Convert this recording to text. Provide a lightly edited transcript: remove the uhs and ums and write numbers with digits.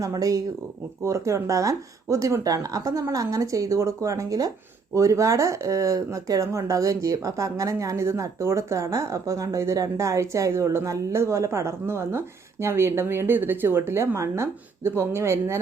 നമ്മുടെ ഈ കൂർക്ക ഉണ്ടാകാൻ ബുദ്ധിമുട്ടാണ്. അപ്പം നമ്മൾ അങ്ങനെ ചെയ്ത് കൊടുക്കുകയാണെങ്കിൽ ഒരുപാട് കിഴങ്ങുണ്ടാവുകയും ചെയ്യും. അപ്പം അങ്ങനെ ഞാനിത് നട്ടു കൊടുത്തതാണ്. അപ്പോൾ കണ്ടോ, ഇത് 2 ആഴ്ച ആയതേ ഉള്ളൂ, നല്ലതുപോലെ പടർന്നു വന്നു. ഞാൻ വീണ്ടും വീണ്ടും ഇതിന്റെ ചുവട്ടിൽ മണ്ണ് ഇത് പൊങ്ങി വരുന്നതിന്.